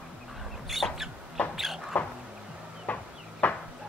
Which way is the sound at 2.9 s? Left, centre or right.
Left.